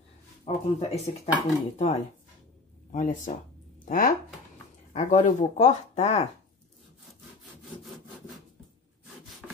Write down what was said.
Ó como tá, esse aqui tá bonito, olha. Olha só, tá? Agora eu vou cortar.